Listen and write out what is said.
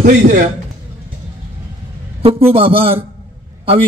થઈ છે. ખૂબ ખૂબ આભાર. આવી.